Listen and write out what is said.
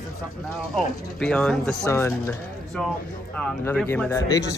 Beyond the Sun. Another game of that. They just